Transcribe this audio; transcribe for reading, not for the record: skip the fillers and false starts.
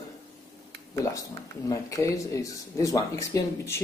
The last one in my case is this one, XBMC